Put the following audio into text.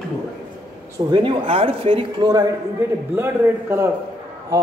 Chloride. So when you add ferric chloride, you get a blood red color.